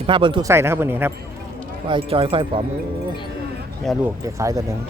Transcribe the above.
ภาพเบิ้งทุกไส้นะครับวันนี้ครับ ควายจอยควายผอมโอ้ แม่ลูกเดี๋ยวขายตัวหนึ่ง